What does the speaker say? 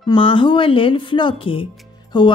ما هو ليل فلوكي؟ هو.